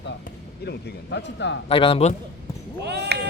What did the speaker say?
이름은 기억이 안 나. 다쳤다. 가입하는 분?